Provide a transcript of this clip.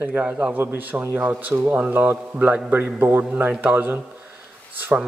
Hey guys, I will be showing you how to unlock BlackBerry Bold 9000. It's from